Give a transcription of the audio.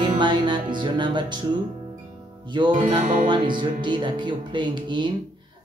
A minor is your number 2. Your number 1 is your D, the key you're playing in.